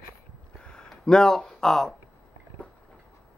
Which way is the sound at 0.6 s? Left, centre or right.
Centre.